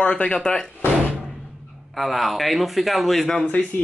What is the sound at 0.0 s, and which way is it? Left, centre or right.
Speech, left.